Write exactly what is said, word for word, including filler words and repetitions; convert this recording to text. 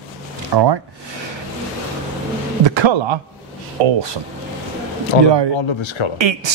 All right. The colour, awesome. You know, I love, I love this colour. It's